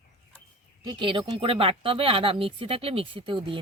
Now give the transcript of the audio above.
ঠিক এরকম করে বাটতে হবে, আর মিক্সি থাকলে মিক্সিতেও দিয়ে।